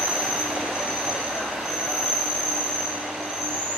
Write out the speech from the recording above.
(no speech)